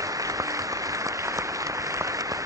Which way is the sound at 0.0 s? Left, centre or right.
Right.